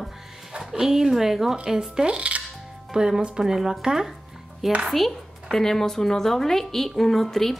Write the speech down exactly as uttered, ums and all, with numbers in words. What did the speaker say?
Y luego este podemos ponerlo acá y así tenemos uno doble y uno triple.